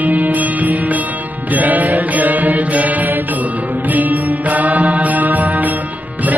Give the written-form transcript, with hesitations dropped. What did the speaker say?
जय जय जय गुरुलिंगा.